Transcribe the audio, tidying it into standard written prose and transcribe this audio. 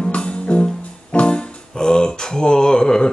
A poor